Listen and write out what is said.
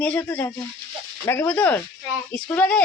নিয়ে এসো তো, যাও যাও। ব্যাগের ভেতর? স্কুল ব্যাগে?